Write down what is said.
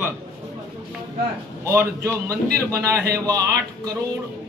और जो मंदिर बना है वह 8 करोड़।